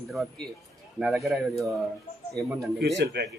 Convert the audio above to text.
తర్వాతకి నా దగ్గర ఏముందండి?